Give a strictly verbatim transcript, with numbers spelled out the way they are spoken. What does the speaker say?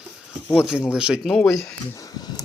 От він лежить новий.